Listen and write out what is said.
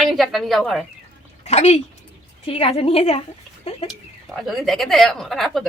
আমি একটা নিয়ে যাবো ঘরে। খাবি? ঠিক আছে, নিয়ে যা। আর যদি দেখে দে মাথা খারাপ করে।